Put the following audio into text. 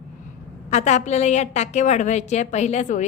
आता आपल्याला या टाके वाढवायचे आहे पहिल्याच ओळीत.